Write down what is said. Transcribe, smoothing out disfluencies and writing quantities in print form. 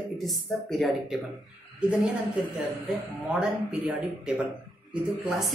It is the periodic table. ಇದನ್ನೇನಂತ ಕರಿತಾರೆ ಅಂದರೆ modern periodic table. ಇದು ಕ್ಲಾಸಿಕ್.